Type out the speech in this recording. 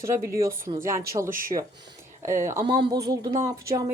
Çalıştırabiliyorsunuz. Yani çalışıyor. Aman bozuldu, ne yapacağım?